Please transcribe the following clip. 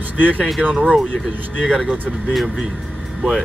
You still can't get on the road yet because you still got to go to the DMV. But